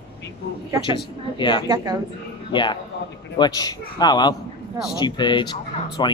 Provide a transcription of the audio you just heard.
Which is, yeah. Geckos. Yeah. Which, oh well, stupid 20.